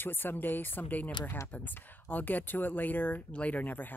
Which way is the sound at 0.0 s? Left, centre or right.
Left.